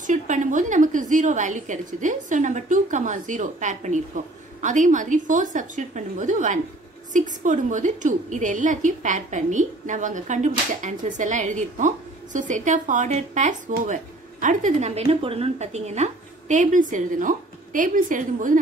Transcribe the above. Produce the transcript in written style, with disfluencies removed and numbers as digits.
Substitute பண்ணும்போது நமக்கு 0 value கிடைச்சது. ஸோ நம்ம 2, 0 பேர் பண்ணியிருக்கோம். அதே மாதிரி 4 சப்ஸ்டியூட் பண்ணும்போது 1, 6 போடும்போது 2. இது எல்லாத்தையும் பேர் பண்ணி நம்ம அங்கே கண்டுபிடிச்ச ஆன்சர்ஸ் எல்லாம் எழுதியிருக்கோம். So set of order pairs over. அடுத்தது நம்ம என்ன போடணும்னு பார்த்தீங்கன்னா டேபிள்ஸ் எழுதணும். டேபிள்ஸ் எழுதும்போது.